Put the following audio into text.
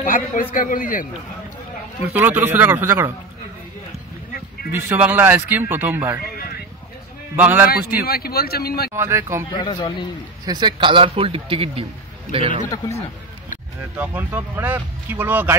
হাত পরিষ্কার করে দিয়েছেন। তোলো তোলো, সোজা করো, সোজা করো। বিশ্ব বাংলা আইসক্রিম প্রথমবার বাংলার পুষ্টি। কি বলছে মিনময়? আমাদের কমপ্লিট। শেষে কালারফুল টিকটিকির ডিম দেখে নাও। খুলিস না। তখন তো মানে কি বলবো, গাড়ি।